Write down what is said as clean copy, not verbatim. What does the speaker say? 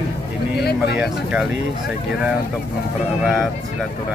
Ini meriah sekali, saya kira untuk mempererat silaturahmi.